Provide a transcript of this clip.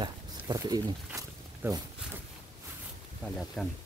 Seperti ini. Tuh. Kita lihatkan.